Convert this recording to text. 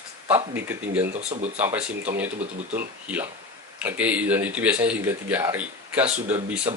Tetap di ketinggian tersebut sampai simptomnya itu betul-betul hilang. Oke, dan itu biasanya hingga 3 hari. Jika sudah bisa.